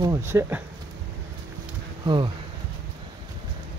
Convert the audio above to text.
Oh shit.